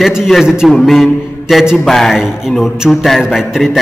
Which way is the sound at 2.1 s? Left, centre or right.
Centre.